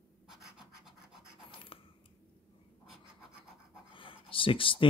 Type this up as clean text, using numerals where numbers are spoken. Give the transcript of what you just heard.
16.